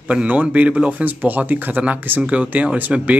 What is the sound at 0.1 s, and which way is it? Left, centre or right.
Speech, centre.